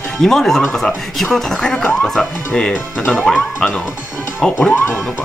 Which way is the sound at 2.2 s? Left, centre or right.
Centre.